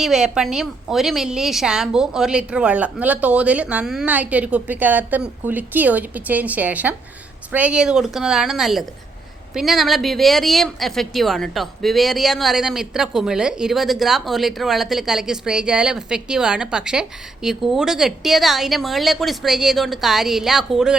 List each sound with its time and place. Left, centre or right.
0.0 s speech: centre